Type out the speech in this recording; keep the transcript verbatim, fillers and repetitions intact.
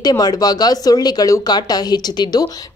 ನಿದ್ದೆ ಮಾಡುವಾಗ ಸೊಳ್ಳೆಗಳು ಕಾಟ ಹೆಚ್ಚುತ್ತಿದ್ದು.